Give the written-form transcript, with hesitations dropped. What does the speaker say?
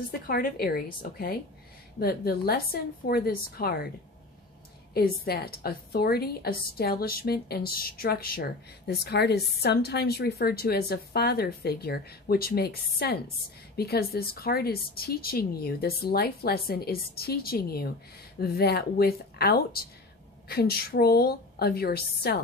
Is the card of Aries, okay? The lesson for this card is that authority, establishment, and structure. This card is sometimes referred to as a father figure, which makes sense because this card is teaching you, this life lesson is teaching you that without control of yourself,